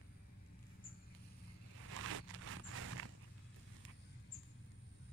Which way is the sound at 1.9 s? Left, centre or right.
Right.